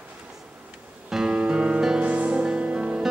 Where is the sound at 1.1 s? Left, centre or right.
Centre.